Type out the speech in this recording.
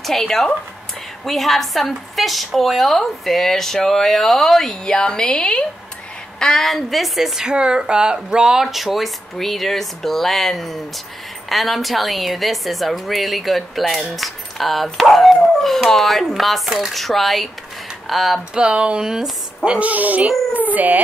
Potato. We have some fish oil, yummy. And this is her Raw Choice Breeders Blend. And I'm telling you, this is a really good blend of heart, muscle, tripe, bones. And she said.